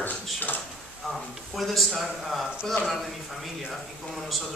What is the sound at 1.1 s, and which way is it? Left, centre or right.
A man's voice, centre.